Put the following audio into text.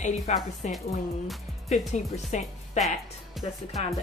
85% lean, 15% fat. That's the kind of